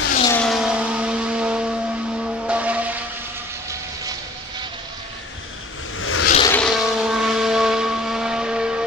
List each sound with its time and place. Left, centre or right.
0.2 s vehicle: centre
5.9 s a sound: left
6.4 s vehicle: centre